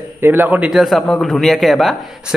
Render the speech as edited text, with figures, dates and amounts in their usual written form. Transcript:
এইবিলাকৰ ডিটেইলছ আপোনালোকে ধুনীয়াকৈ এবাৰ।